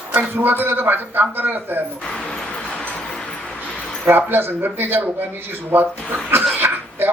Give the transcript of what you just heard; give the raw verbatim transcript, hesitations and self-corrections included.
कारण सुरुवातीला तर भाजप काम करायलाच तयार नव्हतं. तर आपल्या संघटनेच्या लोकांनी जी सुरुवात त्या.